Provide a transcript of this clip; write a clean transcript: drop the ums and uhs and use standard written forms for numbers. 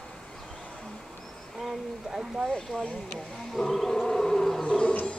And I got it.